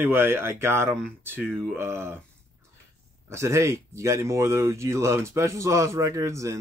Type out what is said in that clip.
Anyway, I got them to, I said, hey, you got any more of those G Love and Special Sauce records? And